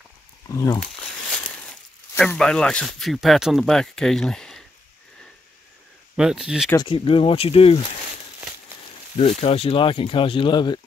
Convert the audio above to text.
You know, everybody likes a few pats on the back occasionally. But you just got to keep doing what you do. Do it because you like it, because you love it.